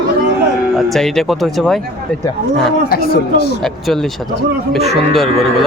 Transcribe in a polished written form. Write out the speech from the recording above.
আচ্ছা, এটা কত হয়েছে ভাই? এটা হ্যাঁ। 41। 41,000। বেশ সুন্দর গরুগুলো।